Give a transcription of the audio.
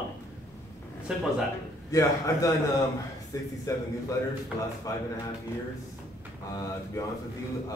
Simple as that. Yeah, I've done 67 newsletters for the last 5.5 years. To be honest with you,